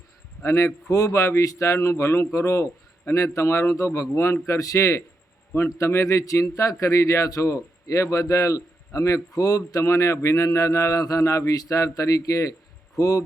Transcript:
અને ખૂબ આ વિસ્તારનું ભલું કરો અને તમારું તો ભગવાન કરશે, પણ તમે જે ચિંતા કરી રહ્યા છો એ બદલ અમે ખૂબ તમને અભિનંદન આપીએ. આ વિસ્તાર તરીકે ખૂબ.